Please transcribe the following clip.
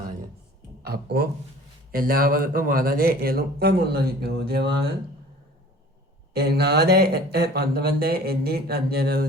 അപ്പോൾ എല്ലാവർക്കും വളരെ എളുപ്പമുള്ളൊരു ചോദ്യമാണ്. 4, 8, 12 എന്നീ സംഖ്യകൾ.